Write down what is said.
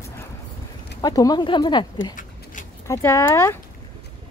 아, 도망가면 안 돼. 가자.